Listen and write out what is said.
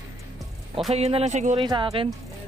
O so yun na lang siguro yung sa akin.